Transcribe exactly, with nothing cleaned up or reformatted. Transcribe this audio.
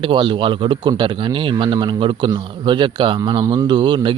వాళ్ళు వాళ్ళు కడుక్కుంటారు కానీ మన మనం కడుక్కుందాం. రోజక్క, మనం ముందు. నగి.